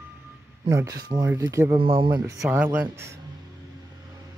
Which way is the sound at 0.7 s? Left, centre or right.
Right.